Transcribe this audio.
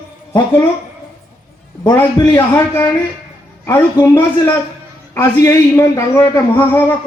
সকলো বৰাক ভেলী অহাৰ কাৰণে আৰু কুম্ভা জিলাত আজি এই ইমান ডাঙৰ এটা মহাসভা।